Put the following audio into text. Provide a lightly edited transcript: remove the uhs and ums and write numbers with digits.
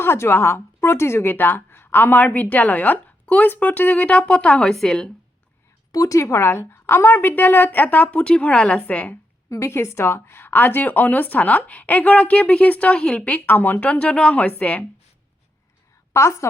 সাজু আহা। প্ৰতিযোগিতা। আমাৰ বিদ্যালয়ত কুইজ প্ৰতিযোগিতা পতা হৈছিল। পুথিভঁৰাল। আমাৰ বিদ্যালয়ত এটা পুথিভঁৰাল আছে। বিশিষ্ট। আজিৰ অনুষ্ঠানত এগৰাকী বিশিষ্ট শিল্পীক আমন্ত্ৰণ জনোৱা হৈছে। 5।